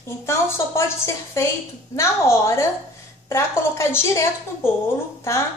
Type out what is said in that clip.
Então, só pode ser feito na hora para colocar direto no bolo, tá?